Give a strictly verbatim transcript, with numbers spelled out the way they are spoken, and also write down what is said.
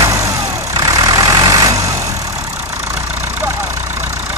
(no speech)